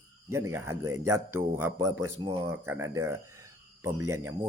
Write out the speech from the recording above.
Ya, dengan harga yang jatuh, apa-apa semua, akan ada pembelian yang murah.